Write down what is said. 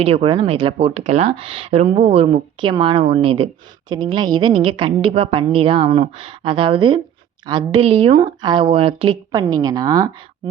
Video கூட நம்ம இதில் போட்டுக்கலாம். ரொம்ப ஒரு முக்கியமான ஒன்று இது, சரிங்களா? இதை நீங்கள் கண்டிப்பாக பண்ணி தான் ஆகணும். அதாவது அதுலேயும் கிளிக் பண்ணிங்கன்னா.